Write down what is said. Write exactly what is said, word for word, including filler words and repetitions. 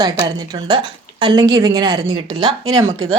ആയിട്ട് അരിഞ്ഞിട്ടുണ്ട്, അല്ലെങ്കിൽ ഇതിങ്ങനെ അരിഞ്ഞു കിട്ടില്ല. ഇനി നമുക്കിത്.